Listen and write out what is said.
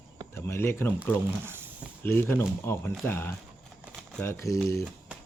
ทำไมเรียกขนมกรงฮะหรือขนมออกพรรษา ก็คือ